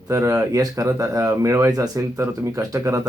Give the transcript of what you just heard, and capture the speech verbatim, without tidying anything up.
तर यश करत अ, मिळवायचं असेल तर तुम्ही कष्ट करत.